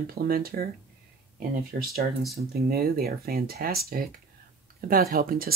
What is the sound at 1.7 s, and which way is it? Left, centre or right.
Speech, right.